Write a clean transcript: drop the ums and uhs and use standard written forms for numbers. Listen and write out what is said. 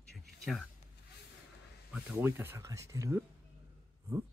ジュニちゃん、また大分探してる？うん？